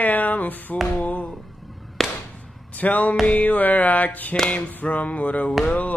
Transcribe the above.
Am a fool. Tell me where I came from, what I will.